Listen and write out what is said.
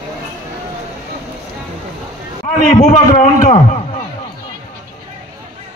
Hani bubagra wngkha.